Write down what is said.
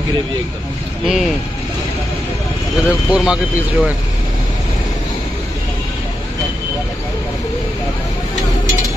Gravy एकदम। ये देखो कोरमा के पीस जो है।